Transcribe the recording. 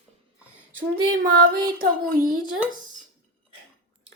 Şimdi mavi tavuğu yiyeceğiz.